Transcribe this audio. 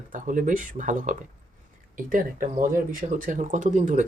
তাহলে বেশ ভালো হবে। এটার একটা মজার বিষয় হচ্ছে এখন কতদিন ধরে।